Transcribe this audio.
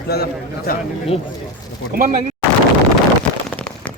Kumar.